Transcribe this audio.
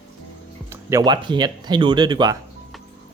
เดี๋ยววัด pH ให้ดูด้วยดีกว่า